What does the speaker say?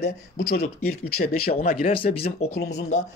Bu çocuk ilk 3'e 5'e 10'a girerse bizim okulumuzun da